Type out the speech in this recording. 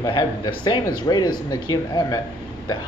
Heaven. The same as radius in the kingdom of heaven, the